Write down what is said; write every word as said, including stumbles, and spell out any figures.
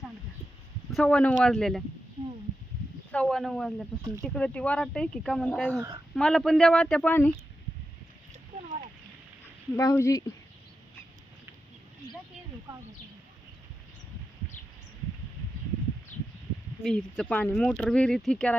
सव्वा नऊ वाजलेल्या, सव्वा नऊ वाजल्यापासून तिकडे ती वराट आहे की का म्हण काय म्हण. मला पण द्यावा त्या पाणी भाऊजी. विहिरीचं पाणी मोटर विहिरीत ही करा.